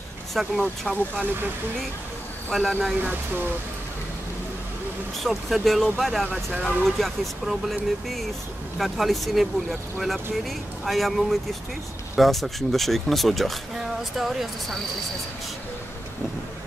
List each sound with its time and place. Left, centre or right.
0.3 s speech: centre
2.5 s speech: centre
3.0 s speech: right
5.2 s speech: centre